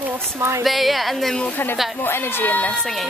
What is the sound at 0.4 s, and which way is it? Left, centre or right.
Speech, right.